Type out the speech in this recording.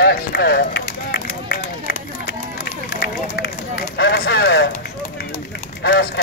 Max Cole. 0.